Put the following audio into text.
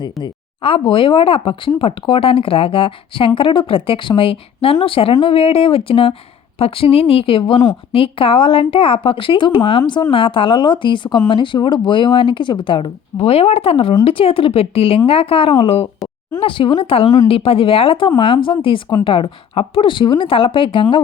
ఆ బోయవాడు ఆ పక్షిని పట్టుకోవడానికి రాగా శంకరుడు ప్రత్యక్షమై, నన్ను శరణు వేడే వచ్చిన పక్షిని నీకు ఇవ్వను, నీకు కావాలంటే ఆ పక్షి మాంసం నా తలలో తీసుకోమని శివుడు బోయవానికి చెబుతాడు. బోయవాడు తన రెండు చేతులు పెట్టి లింగాకారంలో ఉన్న శివుని తల నుండి 10 వేళ్లతో మాంసం తీసుకుంటాడు. అప్పుడు శివుని తలపై గంగ.